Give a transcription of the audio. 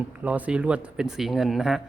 ล้อซีลวดจะเป็นสีเงินนะฮะ